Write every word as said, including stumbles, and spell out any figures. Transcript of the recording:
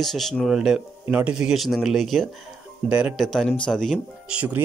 സെഷനുകളുടെ നോട്ടിഫിക്കേഷൻ നിങ്ങളിലേക്ക് ഡയറക്റ്റ് എത്താനും സാധിക്കും. ശുക്രിയ.